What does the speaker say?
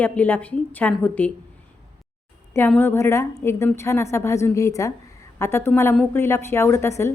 आपली लापशी छान होते. त्यामुळं भरडा एकदम छान असा भाजून घ्यायचा. आता तुम्हाला मोकळी लापशी आवडत असेल.